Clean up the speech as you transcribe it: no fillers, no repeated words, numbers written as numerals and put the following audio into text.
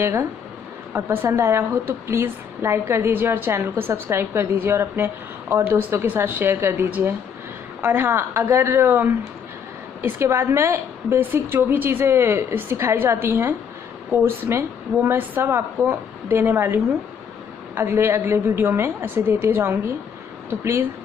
और पसंद आया हो तो प्लीज़ लाइक कर दीजिए और चैनल को सब्सक्राइब कर दीजिए और अपने और दोस्तों के साथ शेयर कर दीजिए। और हाँ, अगर इसके बाद मैं बेसिक जो भी चीज़ें सिखाई जाती हैं कोर्स में वो मैं सब आपको देने वाली हूँ, अगले अगले वीडियो में ऐसे देते जाऊँगी। तो प्लीज़।